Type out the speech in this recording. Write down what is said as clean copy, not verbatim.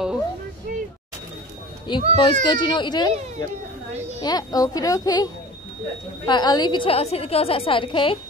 You boys good? You know what you're doing? Yep. Yeah, okie dokie. Right, I'll leave you to it. I'll take the girls outside, okay?